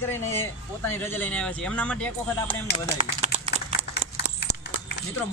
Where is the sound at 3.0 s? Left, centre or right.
Centre.